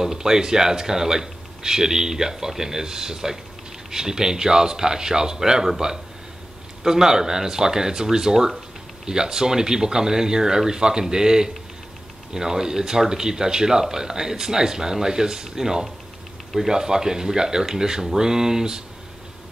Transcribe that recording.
Of the place, yeah, it's kind of like shitty. You got fucking, it's just like shitty paint jobs, patch jobs, whatever, but it doesn't matter, man. It's fucking, it's a resort. You got so many people coming in here every fucking day. You know, it's hard to keep that shit up, but it's nice, man. Like, it's, you know, we got air conditioned rooms.